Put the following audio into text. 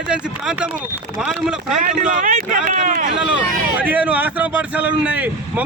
Agency ప్రాంతము మారుమూల ప్రాంతంలో నాగర్కర్నూలు జిల్లాలో 15 ఆశ్రమ పాఠశాలలు ఉన్నాయి.